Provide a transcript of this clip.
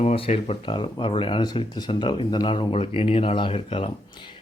செயல்பட்டாலும் அவர்களை அனுசரித்து சென்றால் இந்த நாள் உங்களுக்கு இனிய நாளாக இருக்கலாம்.